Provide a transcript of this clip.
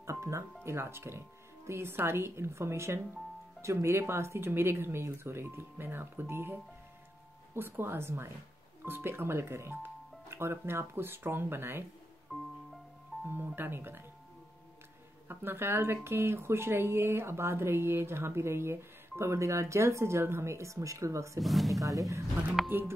अपना इलाज करें। तो ये सारी इन्फॉर्मेशन जो मेरे पास थी, जो मेरे घर में यूज़ हो रही थी, मैंने आपको दी है। उसको आजमाएं, उस पर अमल करें और अपने आप को स्ट्रॉन्ग बनाएं, मोटा नहीं बनाएं। अपना ख्याल रखें, खुश रहिए, आबाद रहिए, जहाँ भी रहिए। परवरदिगार जल्द से जल्द हमें इस मुश्किल वक्त से बाहर निकाले और हम एक।